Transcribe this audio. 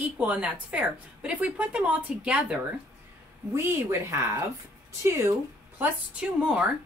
Equal, and that's fair. But if we put them all together, we would have 2 plus 2 more.